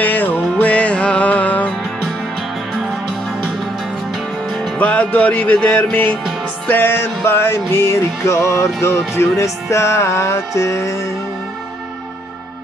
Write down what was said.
Oh, Vado a rivedermi Stand By Me, ricordo di un'estate.